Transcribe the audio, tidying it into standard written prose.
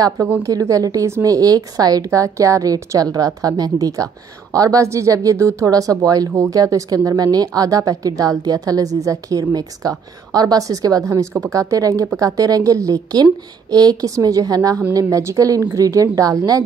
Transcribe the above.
आप लोगों की लोकेलिटीज़ में एक साइड का क्या रेट चल रहा था मेहंदी का। और बस जी जब ये दूध थोड़ा सा बॉईल हो गया तो इसके अंदर मैंने आधा पैकेट डाल दिया था लज़ीज़ा खीर मिक्स का। और बस इसके बाद हम इसको पकाते रहेंगे पकाते रहेंगे। लेकिन एक इसमें जो है ना हमने मैजिकल इंग्रेडिएंट डालना है।